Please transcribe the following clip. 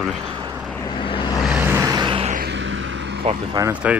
Foarte fain, asta e.